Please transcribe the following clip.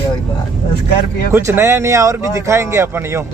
Scorpio कुछ नया नया और भी दिखाएंगे अपन यूं।